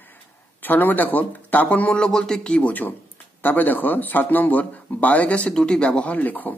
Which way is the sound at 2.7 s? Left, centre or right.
Left.